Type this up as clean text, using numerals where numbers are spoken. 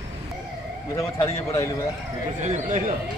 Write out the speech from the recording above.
ମୁଁ ସବୁ ଛାଡ଼ିକି ପଳେଇଲି ପରା, ଛାଡ଼ିକି ପଳେଇଲ।